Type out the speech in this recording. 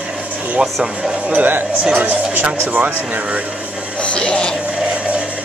Awesome. Look at that. See, there's chunks of ice in there already. Yeah.